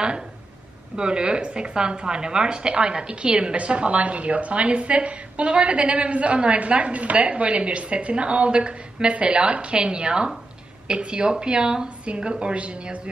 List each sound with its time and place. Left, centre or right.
0.9 s a woman's voice: right